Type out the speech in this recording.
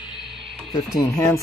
15 hand